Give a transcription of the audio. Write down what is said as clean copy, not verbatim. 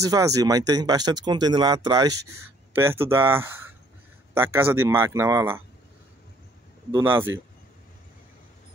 Vazio, mas tem bastante container lá atrás, perto da casa de máquina, olha lá, do navio.